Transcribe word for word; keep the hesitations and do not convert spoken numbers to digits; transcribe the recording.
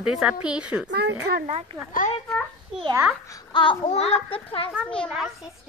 These are pea shoots. Mommy, come back. Over here are all of the plants me and my sister.